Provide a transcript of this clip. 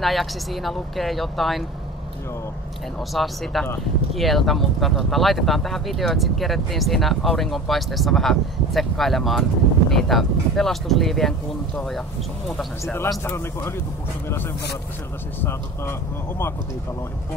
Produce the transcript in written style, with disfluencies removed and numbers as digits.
Venäjäksi siinä lukee jotain. Joo. En osaa sitä kieltä, mutta laitetaan tähän video, että sitten kerettiin siinä auringonpaisteessa vähän tsekkailemaan niitä pelastusliivien kuntoa ja sun muuta sen Siitä sellaista. Länsirannikon öljytukusta vielä sen verran, että sieltä siis saa omakotitaloihin.